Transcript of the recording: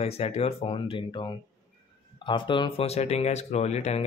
Set your phone ringtone. After on phone setting guys, scroll it and.